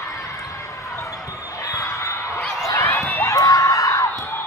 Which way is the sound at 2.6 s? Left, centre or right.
Left.